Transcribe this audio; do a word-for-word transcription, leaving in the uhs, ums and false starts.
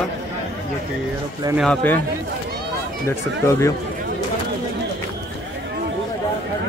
जो कि एरोप्लेन यहाँ पे देख सकते हो व्यू।